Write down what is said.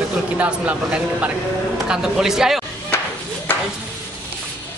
Betul, kita harus melaporkan kepada kantor polisi. Ayo.